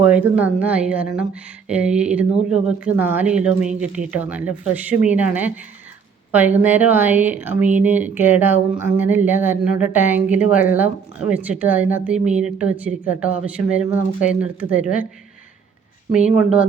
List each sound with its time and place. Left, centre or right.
0.0 s a woman's voice: centre
16.1 s a woman's voice: centre